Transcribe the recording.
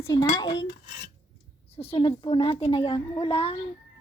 Sinaing. Susunod po natin ay ang ulam.